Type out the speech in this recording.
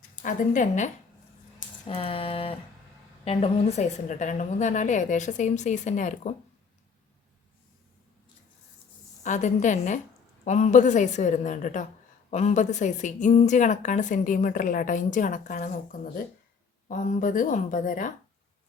അതിന്റെ തന്നെ 2-3 സൈസ് ഉണ്ട് കേട്ടോ. 2-3 പറഞ്ഞാൽ ഏകദേശം സെയിം സൈസ് തന്നെ ആയിരിക്കും. അതിന്റെ തന്നെ 9 സൈസ് വരുന്നുണ്ട് കേട്ടോ. 9 സൈസ്, ഇഞ്ച് കണക്കാണ്, സെൻറ്റിമീറ്ററല്ല കേട്ടോ, ഇഞ്ച് കണക്കാണ് നോക്കുന്നത്. 9, 9.5.